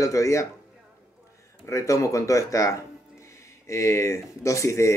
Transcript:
El otro día retomo con toda esta dosis de